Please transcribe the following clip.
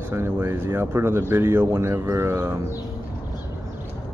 So anyways, yeah, I'll put another video whenever.